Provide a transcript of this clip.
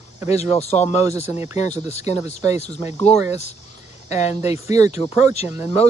of Israel saw Moses, and the appearance of the skin of his face was made glorious, and they feared to approach him. Then